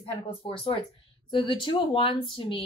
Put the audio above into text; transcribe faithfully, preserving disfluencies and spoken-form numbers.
Pentacles, Four Swords. So the Two of Wands to me.